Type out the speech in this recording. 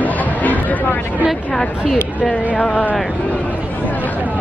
Look how cute they are.